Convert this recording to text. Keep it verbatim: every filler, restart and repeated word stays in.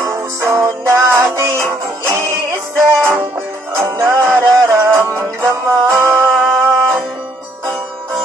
Puso nating iisa ang nararamdaman.